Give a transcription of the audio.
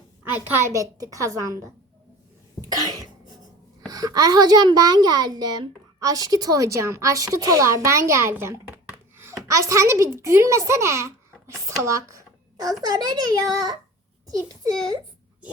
Ay kaybetti, kazandı. Ay hocam ben geldim. Aşkito hocam. Aşkitolar ben geldim. Ay sen de bir gülmesene. Ay salak. Ya sana ne ya? Tipsiz.